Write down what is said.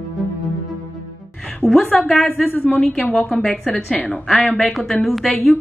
What's up, guys? This is Monique and welcome back to the channel. I am back with the news that you